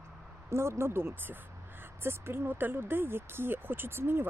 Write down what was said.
не однодумців. Це спільнота людей, які хочуть змінювати.